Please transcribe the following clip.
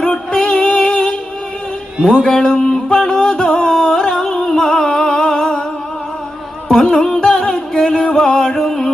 മുകളും പണുതോരമ്മ പൊന്നും തറക്കല് വാഴും.